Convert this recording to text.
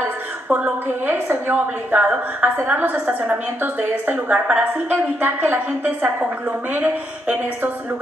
Por lo que él se vio obligado a cerrar los estacionamientos de este lugar para así evitar que la gente se conglomere en estos lugares.